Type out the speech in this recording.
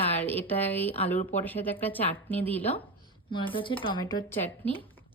আর এটা এই আলুর পরোটার সাথে একটা চাটনি দিল, মনে হচ্ছে টমেটোর চাটনি।